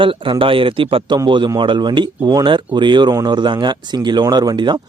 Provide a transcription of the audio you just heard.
2019 model வண்டி. Owner ஒரே ஒரு ஓனர் தாங்க. சிங்கிள் ஓனர் வண்டி தான்.